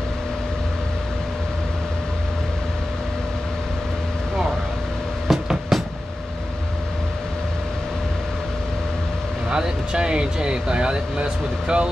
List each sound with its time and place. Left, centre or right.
5.3 s vehicle: centre
9.5 s speech: right